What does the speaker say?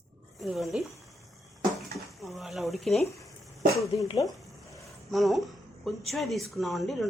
ఇదిగోండి, అలా ఉడికినాయి. ఇప్పుడు దీంట్లో మనం కొంచెమే తీసుకున్నామండి. 2.